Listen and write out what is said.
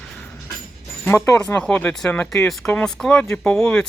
Мотор знаходиться на київському складі по вулиці.